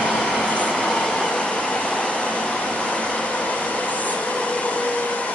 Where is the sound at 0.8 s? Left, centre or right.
Centre; by 4.1 s left.